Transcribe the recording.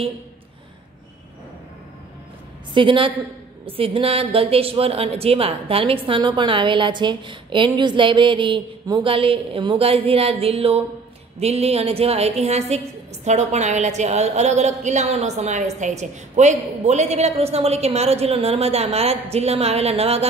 સિદ્ધનાથ, ગલતેશ્વર જેવા ધાર્મિક સ્થાનો પણ આવેલા છે. એન્ડ્યુઝ લાઇબ્રેરી, મુગાલીધીરા દિલ્હી અને જેવા ઐતિહાસિક સ્થળો પણ આવેલા છે. અલગ અલગ કિલ્લાઓનો સમાવેશ થાય છે. કોઈ બોલે તે પહેલાં કૃષ્ણ બોલે કે મારો જિલ્લો નર્મદા, મારા જિલ્લામાં આવેલા નવાગામ.